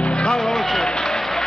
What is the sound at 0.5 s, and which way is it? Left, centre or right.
Music, centre.